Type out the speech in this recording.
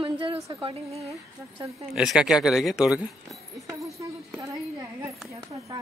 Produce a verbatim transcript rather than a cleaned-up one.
मंजर उस अकॉर्डिंग नहीं है। अब चलते हैं। इसका क्या करेगी तोड़ के? इसका कुछ ना कुछ करा ही जाएगा।